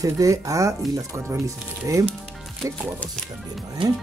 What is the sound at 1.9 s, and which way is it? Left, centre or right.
Speech, right.